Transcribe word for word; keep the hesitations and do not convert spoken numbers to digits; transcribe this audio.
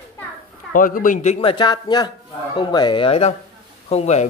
Thôi cứ bình tĩnh mà chat nhá, không phải ấy đâu, không phải.